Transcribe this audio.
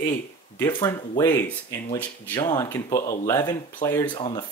8 different ways in which John can put 11 players on the